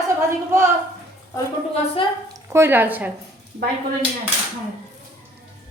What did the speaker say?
ভাজি করবো, অল্পটুকু আছে। কই লাল শাক? বাই করে নিয়ে আসি।